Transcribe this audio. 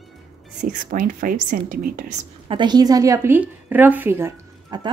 6.5 centimeters. आता ही झाली आपली रफ फिगर. आता.